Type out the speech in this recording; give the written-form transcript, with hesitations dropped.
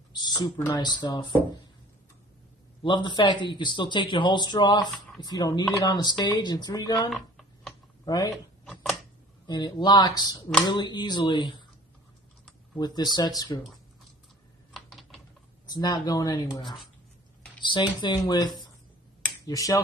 Super nice stuff. Love the fact that you can still take your holster off if you don't need it on the stage in 3-gun, right? And it locks really easily with this set screw. It's not going anywhere. Same thing with your shell.